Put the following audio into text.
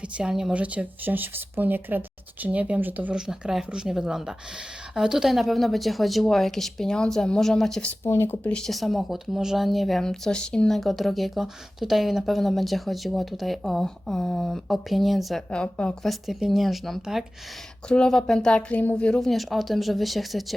Oficjalnie możecie wziąć wspólnie kredyt, czy nie, wiem, że to w różnych krajach różnie wygląda. Tutaj na pewno będzie chodziło o jakieś pieniądze, może macie wspólnie, kupiliście samochód, może nie wiem, coś innego drogiego. Tutaj na pewno będzie chodziło tutaj o pieniądze, o kwestię pieniężną, tak? Królowa Pentakli mówi również o tym, że wy się chcecie